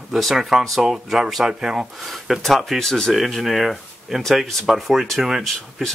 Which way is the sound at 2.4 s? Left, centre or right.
Centre.